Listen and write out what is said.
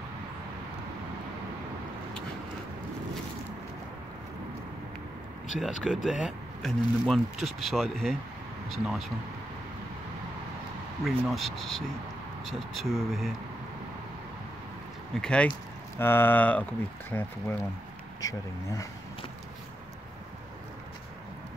See, that's good there. And then the one just beside it here, that's a nice one. Really nice to see. So that's two over here. Okay, I've got to be careful where I'm treading now.